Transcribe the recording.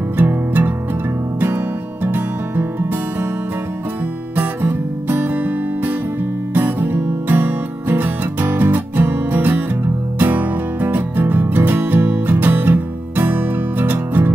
(no speech)